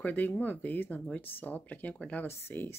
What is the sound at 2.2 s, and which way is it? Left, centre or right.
Speech, left.